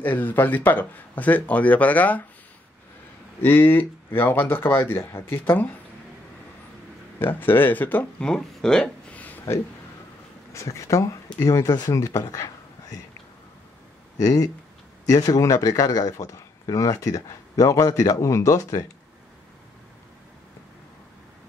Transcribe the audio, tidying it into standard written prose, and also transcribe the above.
Para el disparo. Así, vamos a tirar para acá. Y veamos cuánto es capaz de tirar. Aquí estamos. ¿Ya? ¿Se ve, cierto? ¿Se ve? Ahí. O sea, aquí estamos. Y vamos a intentar hacer un disparo acá. Ahí. Y ahí. Y hace como una precarga de fotos. Pero no las tira. Veamos cuántas tira. 1, 2, 3.